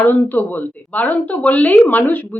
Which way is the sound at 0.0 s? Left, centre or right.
Left.